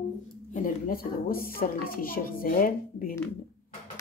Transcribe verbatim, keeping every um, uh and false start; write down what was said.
أنا البنات هذا هو السر اللي تيجي غزال بين.